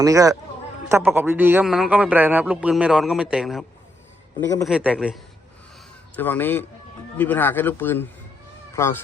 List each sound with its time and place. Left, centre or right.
0.0 s a man's voice: centre
4.7 s a man's voice: centre